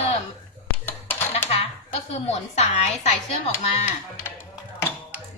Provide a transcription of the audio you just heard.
ม นะคะ ก็คือหมุนสายเชื่อมออกมา